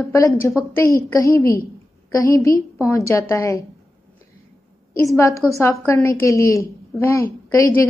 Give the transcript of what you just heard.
पलक झपकते ही कहीं भी कहीं भी पहुंच जाता है। इस बात को साफ करने के लिए वह कई जगह।